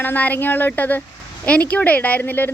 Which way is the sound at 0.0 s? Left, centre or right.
Left.